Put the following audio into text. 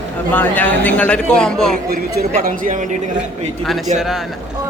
നിങ്ങളുടെ ഒരു കോംബോ. ഒരുമിച്ച് ഒരു പടം ചെയ്യാൻ വേണ്ടിയിട്ട് ഇങ്ങനെ വെയിറ്റ്. അനശ്വര.